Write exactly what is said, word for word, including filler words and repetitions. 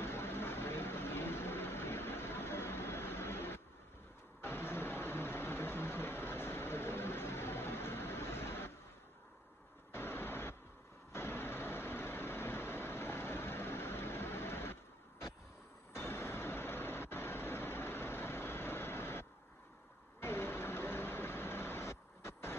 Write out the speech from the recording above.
(no speech)